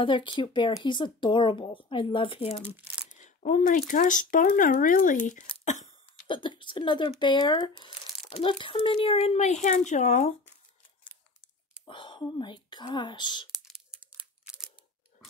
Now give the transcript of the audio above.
Another cute bear. He's adorable. I love him. Oh my gosh, Bona, really? There's another bear. Look how many are in my hand, y'all. Oh my gosh.